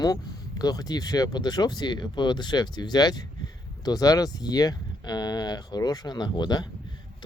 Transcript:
Хто хотів ще по дешевці взяти, то зараз є хороша нагода.